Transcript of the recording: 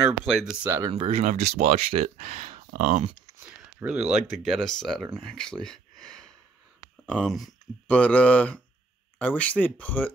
Never played the Saturn version. I've just watched it. I really like to get a Saturn, actually. But I wish they'd put